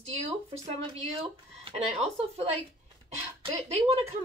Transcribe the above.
You for some of you. And I also feel like they want to come